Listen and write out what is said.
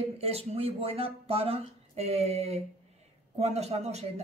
Es muy buena para cuando estamos en